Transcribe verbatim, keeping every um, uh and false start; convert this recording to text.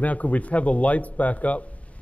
Now, could we have the lights back up?